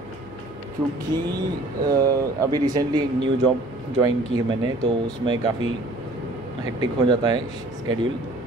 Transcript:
क्योंकि अभी रिसेंटली एक new job join की है मैंने, तो उसमें काफ़ी हेक्टिक हो जाता है स्केड्यूल।